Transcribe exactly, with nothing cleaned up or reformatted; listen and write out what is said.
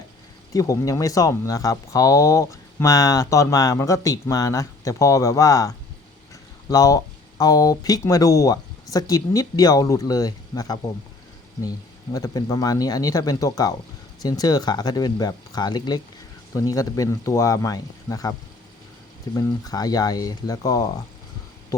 ที่ผมยังไม่ซ่อมนะครับเขามาตอนมามันก็ติดมานะ แต่พอแบบว่า เราเอาพลิกมาดูอ่ะสะกิดนิดเดียวหลุดเลยนะครับผม นี่มันก็จะเป็นประมาณนี้ อันนี้ถ้าเป็นตัวเก่าเซนเซอร์ขาก็จะเป็นแบบขาเล็กๆ ตัวนี้ก็จะเป็นตัวใหม่นะครับ จะเป็นขาใหญ่แล้วก็